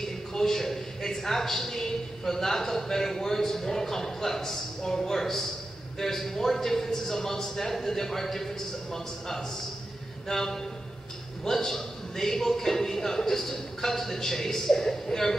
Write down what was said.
In kosher. It's actually, for lack of better words, more complex or worse. There's more differences amongst them than there are differences amongst us. Now, what label can we, just to cut to the chase, there are